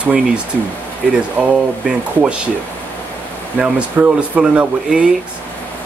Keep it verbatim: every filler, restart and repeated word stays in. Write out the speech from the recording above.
Between these two, it has all been courtship. Now Miss Pearl is filling up with eggs.